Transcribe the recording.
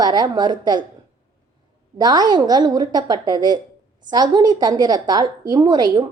வர மறுத்தல். தாயங்கள் உருட்டப்பட்டது. சகுனி தந்திரத்தால் இம்முறையும்.